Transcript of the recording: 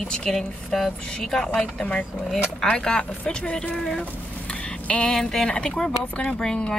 Each getting stuff. She got like the microwave. I got a refrigerator. And then I think we're both gonna bring